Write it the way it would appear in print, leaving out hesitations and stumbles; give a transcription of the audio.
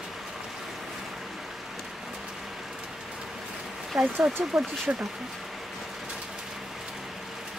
প্রাইসটা হচ্ছে 2500 টাকা।